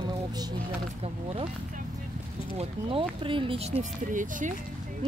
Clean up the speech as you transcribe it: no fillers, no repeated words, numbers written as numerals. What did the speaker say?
Общие для разговоров. Вот. Но при личной встрече.